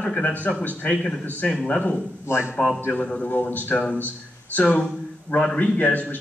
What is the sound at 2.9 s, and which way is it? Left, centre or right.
A man's voice, left.